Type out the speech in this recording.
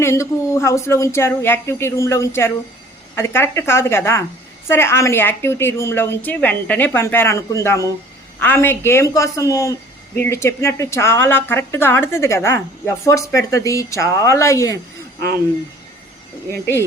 ఎందుకు హౌస్లో ఉంచారు, యాక్టివిటీ రూమ్లో ఉంచారు? అది కరెక్ట్ కాదు కదా. సరే, ఆమెను యాక్టివిటీ రూమ్లో ఉంచి వెంటనే పంపారు అనుకుందాము. ఆమె గేమ్ కోసము వీళ్ళు చెప్పినట్టు చాలా కరెక్ట్గా ఆడుతుంది కదా, ఎఫర్ట్స్ పెడుతుంది, చాలా ఏంటి.